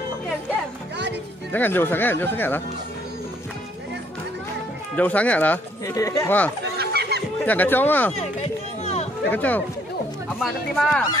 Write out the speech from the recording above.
Jangan jauh sangat, jauh sangat lah. Jauh sangat lah. Wah. Jangan kacau mah. Jangan kacau. Amak tepi, Mak.